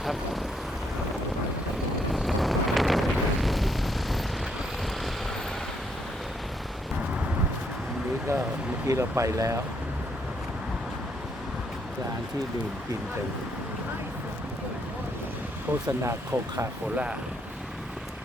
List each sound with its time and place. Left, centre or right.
0.0 s vehicle: centre
2.1 s vehicle: centre
8.3 s a sound: right
9.0 s speech: right
16.0 s speech: right